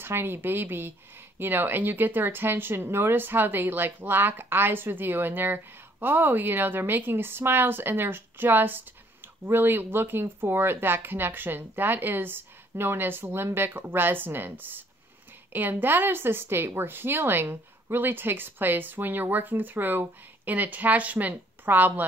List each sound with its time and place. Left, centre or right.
0.0 s speech: right